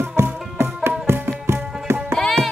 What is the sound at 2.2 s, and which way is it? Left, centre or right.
Music, centre.